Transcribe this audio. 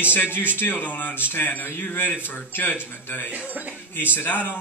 He said, you still don't understand. Are you ready for Judgment Day? He said, I don't.